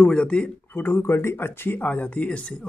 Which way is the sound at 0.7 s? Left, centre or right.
Left.